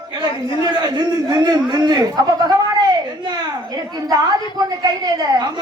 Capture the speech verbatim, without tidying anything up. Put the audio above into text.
எனக்கு நின்னுடா, நின்னு நின்னு நின்னு. அப்ப பகவானே, என்ன? எனக்கு இந்த ஆதி பொண்ணு கையில. ஆமா.